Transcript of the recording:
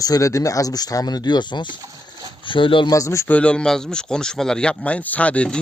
Söylediğimi az buçuk tahmin ediyorsunuz. Şöyle olmazmış, böyle olmazmış konuşmalar yapmayın. Sadece.